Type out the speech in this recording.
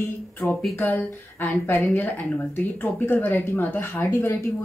Tropical and perennial annual. तो ये tropical variety में आता है। हार्डी वैरायटी वो